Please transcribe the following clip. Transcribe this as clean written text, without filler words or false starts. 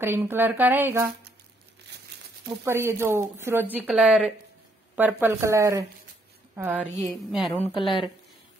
Cream colour का रहेगा। ऊपर ये जो फिरोजी colour, purple colour और ये मैरून कलर।